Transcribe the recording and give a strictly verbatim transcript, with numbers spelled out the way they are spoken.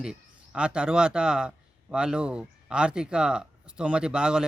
ఆ తర్వాత వాళ్ళు ఆర్థిక స్తోమత బాగోలే.